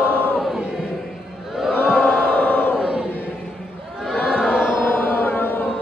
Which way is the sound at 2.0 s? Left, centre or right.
Centre.